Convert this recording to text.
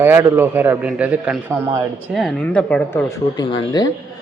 கயாடு லோஹர் அப்படின்றது கன்ஃபார்மாக ஆகிடுச்சு. அண்ட் இந்த படத்தோட ஷூட்டிங் வந்து